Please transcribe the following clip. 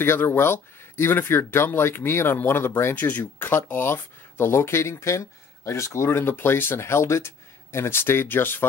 Together well. Even if you're dumb like me and on one of the branches you cut off the locating pin, I just glued it into place and held it, and it stayed just fine.